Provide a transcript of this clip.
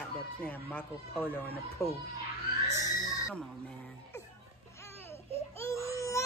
Out there playing Marco Polo in the pool. Come on, man.